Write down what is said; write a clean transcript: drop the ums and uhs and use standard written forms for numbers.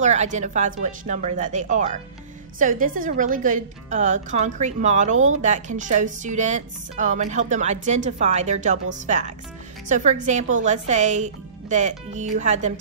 Identifies which number that they are. So this is a really good concrete model that can show students and help them identify their doubles facts. So for example, let's say that you had them